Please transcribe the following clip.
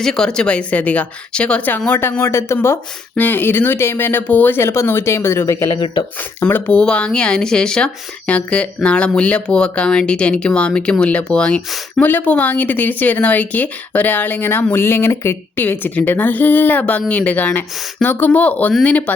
കുറച്ച് പൈസ അധികമാണ്. പക്ഷേ കുറച്ച് അങ്ങോട്ട് അങ്ങോട്ട് എത്തുമ്പോൾ 250-ന്റെ പൂവ് ചിലപ്പോൾ 150 രൂപയ്ക്കെല്ലാം കിട്ടും. നമ്മൾ പൂ വാങ്ങി അതിന് ശേഷം ഞങ്ങൾക്ക് നാളെ മുല്ലപ്പൂ വെക്കാൻ വേണ്ടിയിട്ട് എനിക്കും വാമിക്കും മുല്ലപ്പൂ വാങ്ങി. മുല്ലപ്പൂ വാങ്ങിയിട്ട് തിരിച്ച് വരുന്ന വഴിക്ക് ഒരാളിങ്ങനെ മുല്ല ഇങ്ങനെ കെട്ടി വെച്ചിട്ടുണ്ട്. നല്ല ഭംഗിയുണ്ട് കാണാൻ. നോക്കുമ്പോൾ ഒന്നിന്